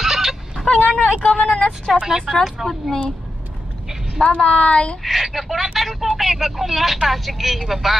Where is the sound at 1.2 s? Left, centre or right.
Left.